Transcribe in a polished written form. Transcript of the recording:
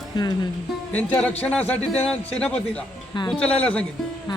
हम्म, हम्म. त्यांच्या रक्षणासाठी त्यांना सेनापतीला उचलायला सांगितलं.